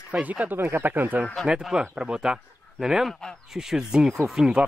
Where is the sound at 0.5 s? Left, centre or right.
Right.